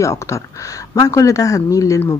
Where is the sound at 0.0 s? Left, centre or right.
Left.